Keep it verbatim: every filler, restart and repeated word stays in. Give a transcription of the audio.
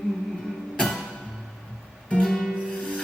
(no speech)